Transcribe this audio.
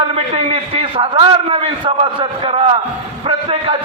मिटिंगनी 30,000 नवीन सभासद करा. प्रत्येकाच्या.